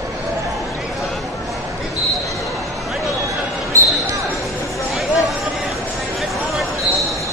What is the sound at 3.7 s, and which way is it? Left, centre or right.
Basketball bounce, right.